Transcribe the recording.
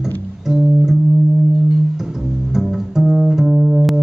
(no speech)